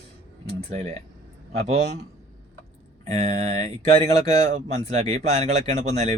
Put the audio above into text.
മനസ്സിലായില്ലേ? അപ്പം ഇക്കാര്യങ്ങളൊക്കെ മനസ്സിലാക്കുക. ഈ പ്ലാനുകളൊക്കെയാണ് ഇപ്പോൾ നിലവിൽ.